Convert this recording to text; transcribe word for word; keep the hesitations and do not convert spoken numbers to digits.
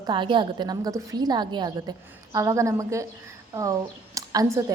ಆಗೇ ಆಗುತ್ತೆ, ನಮಗದು ಫೀಲ್ ಆಗೇ ಆಗುತ್ತೆ. ಆವಾಗ ನಮಗೆ ಅನಿಸುತ್ತೆ.